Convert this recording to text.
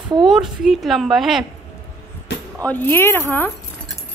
4 feet लंबा है। और ये रहा।